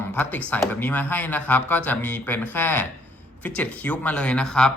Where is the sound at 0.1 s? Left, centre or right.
Centre.